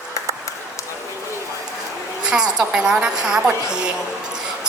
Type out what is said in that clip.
ค่ะจบไปแล้วนะคะบทเพลง